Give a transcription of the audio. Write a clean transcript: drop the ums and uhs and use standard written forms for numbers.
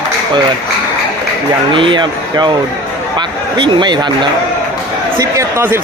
เปิด อย่างนี้ครับเจ้าปักวิ่งไม่ทันนะ11-10.